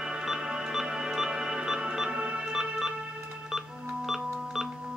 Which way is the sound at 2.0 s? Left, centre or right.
Right.